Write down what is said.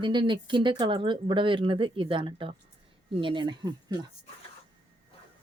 ഇതിന്റെ നെക്കിന്റെ കളറ് ഇവിടെ വരുന്നത് ഇതാണ് കേട്ടോ. ഇങ്ങനെയാണ്.